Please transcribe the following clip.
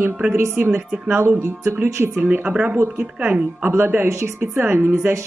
Прогрессивных технологий заключительной обработки тканей, обладающих специальными защитными